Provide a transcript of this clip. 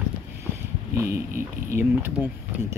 E é muito bom.